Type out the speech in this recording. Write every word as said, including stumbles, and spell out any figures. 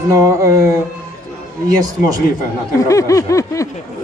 No, jest możliwe na tym rowerze.